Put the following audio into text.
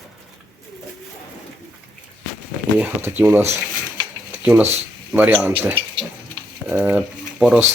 І отакі у нас варіанти.